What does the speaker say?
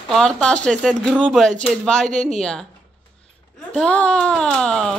Արտաշես, այդ գրուբը, չէ, այդ վայրենի է։ Դա։